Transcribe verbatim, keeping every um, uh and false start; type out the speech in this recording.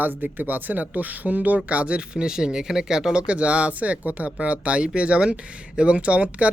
কাজ দেখতে পাচ্ছেন, এত সুন্দর কাজের ফিনিশিং। এখানে ক্যাটালগে যা আছে এক কথা আপনারা তাই পেয়ে যাবেন এবং চমৎকার।